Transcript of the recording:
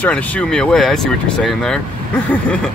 Trying to shoo me away. I see what you're saying there.